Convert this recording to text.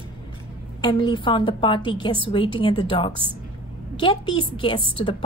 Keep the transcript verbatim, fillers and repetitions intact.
Emily found the party guests waiting at the docks. Get these guests to the